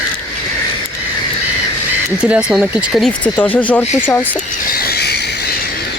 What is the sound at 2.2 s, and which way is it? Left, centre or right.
Speech, centre.